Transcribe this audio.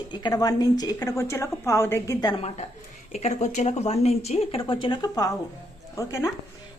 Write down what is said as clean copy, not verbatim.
ఇక్కడ 1 ఇంచ్, ఇక్కడికి వచ్చేలోకి పావు తగ్గిద్ది అనమాట. ఇక్కడికి వచ్చేలోకి 1 ఇంచి, ఇక్కడికి వచ్చేలోకి పావు. ఓకేనా?